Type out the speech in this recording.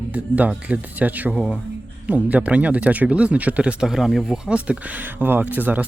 Да, для дитячого, ну, для прання дитячої білизни 400 грамів вухастик в акції зараз.